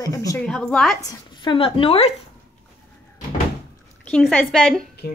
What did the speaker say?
I'm sure you have a lot from up north. King size bed.